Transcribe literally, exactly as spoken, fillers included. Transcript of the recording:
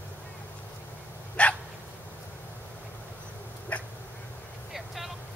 Here, tunnel.